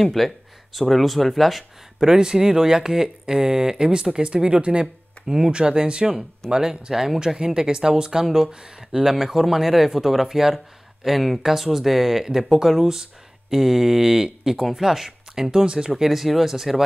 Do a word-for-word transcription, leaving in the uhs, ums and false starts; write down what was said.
Simple sobre el uso del flash, pero he decidido, ya que eh, he visto que este vídeo tiene mucha atención, ¿vale? O sea, hay mucha gente que está buscando la mejor manera de fotografiar en casos de, de poca luz y, y con flash. Entonces lo que he decidido es hacer